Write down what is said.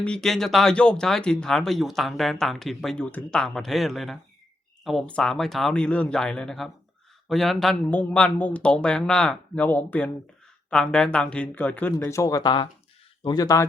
มีเกณฑ์ชะตาโยกย้ายถิ่นฐานไปอยู่ต่างแดนต่างถิ่นไปอยู่ถึงต่างประเทศเลยนะครับผมสามไม้เท้านี่เรื่องใหญ่เลยนะครับ เพราะฉะนั้นท่านมุ่งมั่นมุ่งตรงไปข้างหน้านะผมเปลี่ยนต่างแดนต่างถิ่นเกิดขึ้นในโชคชะตา ดวงชะตา